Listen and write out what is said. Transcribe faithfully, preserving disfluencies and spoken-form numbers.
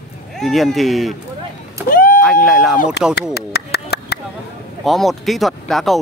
Tuy nhiên thì anh lại là một cầu thủ có một kỹ thuật đá cầu.